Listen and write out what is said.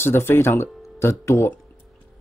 吃的非常的多。